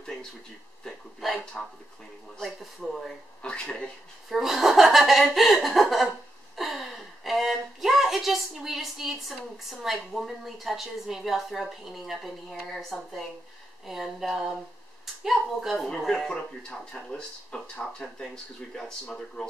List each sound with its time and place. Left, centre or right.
0.0 s a sound: centre
0.8 s speech: centre
1.4 s speech: centre
2.6 s speech: centre
3.4 s speech: centre
4.3 s a woman's voice: centre
16.3 s speech: centre